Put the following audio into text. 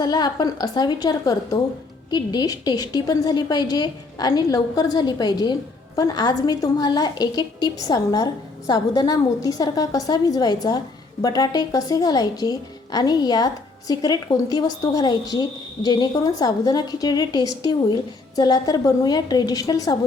चला, आपण असा विचार करतो की डिश टेस्टी पण झाली पाहिजे आणि लवकर झाली पाहिजे. पण आज मी तुम्हाला एक एक टिप्स सांगणार, साबुदाणा मोतीसारखा कसा भिजवायचा, बटाटे कसे घालायचे आणि यात सिक्रेट कोणती वस्तू घालायची जेणेकरून साबुदाणा खिचडी टेस्टी होईल. चला तर बनवूया ट्रेडिशनल.